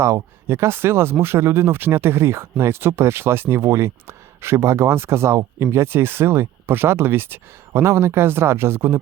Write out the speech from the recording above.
Яка сила змушує людину вчиняти гріх, навіть всупереч власній волі? Шрі Бхагаван сказав: ім'я цієї сили – пожадливість, вона виникає з раджа, з гуни.